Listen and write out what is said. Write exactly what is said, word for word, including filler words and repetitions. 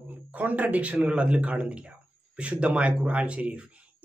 കോൺട്രഡിക്ഷനുകൾ അതിൽ കാണുന്നില്ല. വിശുദ്ധമായ ഖുർആൻ ഷരീഫ്.